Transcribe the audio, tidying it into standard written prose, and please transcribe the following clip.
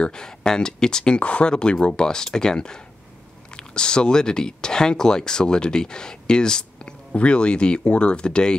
And it's incredibly robust. Again, solidity, tank-like solidity, is really the order of the day.